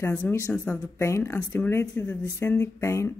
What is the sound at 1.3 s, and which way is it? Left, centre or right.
Speech, centre.